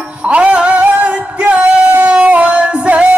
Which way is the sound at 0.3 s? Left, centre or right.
Right.